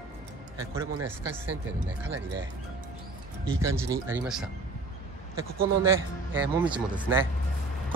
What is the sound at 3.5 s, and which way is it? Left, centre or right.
Speech, centre.